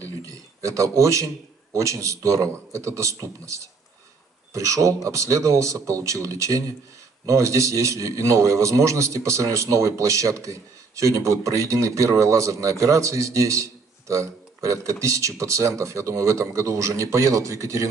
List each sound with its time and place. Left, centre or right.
0.0 s a man's voice: right